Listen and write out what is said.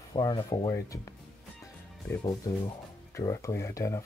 Far enough away to be able to directly identify.